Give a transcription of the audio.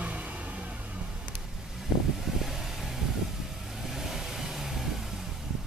(no speech)